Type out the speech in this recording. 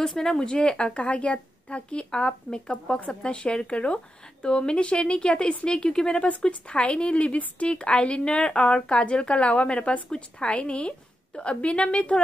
उसमें ना मुझे कहा गया था कि आप मेकअप बॉक्स अपना शेयर करो, तो मैंने शेयर नहीं किया था इसलिए क्योंकि मेरे पास कुछ था ही नहीं। लिपस्टिक, आईलाइनर और काजल का अलावा मेरे पास कुछ था ही नहीं। तो अभी ना मैं थोड़ा